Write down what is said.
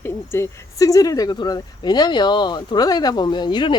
이제 승질을 내고 왜냐면 돌아다니다 보면 이런.